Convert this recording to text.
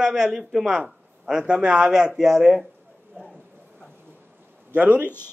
આવ્યા લિફ્ટમાં અને તમે આવ્યા ત્યારે જરૂરી છે.